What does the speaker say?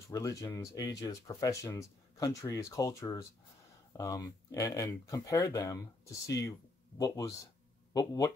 Religions, ages, professions, countries, cultures, and compare them to see what